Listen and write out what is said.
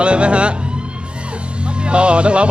เลยไหมฮะ อ๋อนักร้อง